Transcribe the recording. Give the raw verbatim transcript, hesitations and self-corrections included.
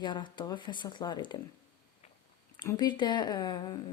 Yaratdığı fəsadlar idi. Bir də.